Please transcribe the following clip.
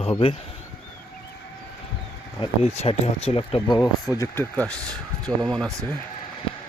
হবে। আর এই সাইডে হচ্ছে একটা বড় প্রজেক্টের কাজ চলমান আছে।